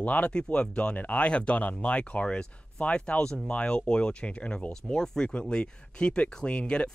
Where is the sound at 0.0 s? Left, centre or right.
Left.